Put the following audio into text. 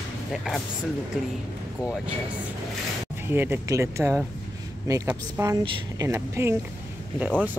They're absolutely gorgeous. Here the glitter makeup sponge in a pink. They also